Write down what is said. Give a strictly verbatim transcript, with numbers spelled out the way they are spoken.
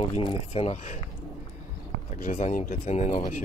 W innych cenach. Także zanim te ceny nowe się